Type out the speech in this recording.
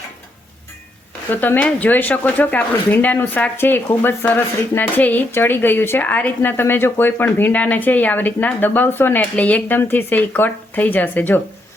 તો તમે જોઈ શકો છો કે આપણું ભીંડાનું શાક છે એ ખૂબ જ સરસ રીતના છે એ ચડી ગયું છે. આ રીતના તમે જો કોઈ પણ ભીંડાને છે એ આવી રીતના દબાવશો ને એટલે એકદમથી છે એ કટ થઈ જશે. જો.